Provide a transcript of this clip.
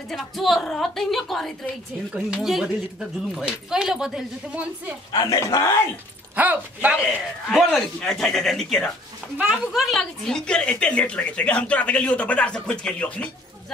जेना चोर रहत तहिने करैत रहै छै। कहीं मन बदल जेतै त जुलुम भए जेतै। कहिलो बदल जेतै मन से। आ मेजबान। हां बाबू गोर लगै छी। अच्छा अच्छा निके रह बाबू, गोर लगै छी। निके एते लेट लगै छै, हम तोरा त गेलियो त बाजार से खोज के लियो अखनी।